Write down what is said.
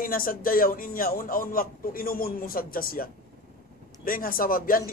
Na sadja yaun in yaun, awn waktu inumun mu sadja siya. Dayn ha sabab yan, di'